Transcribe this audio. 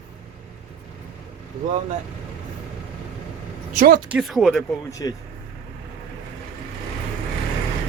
Главное, чіткі сходи получить.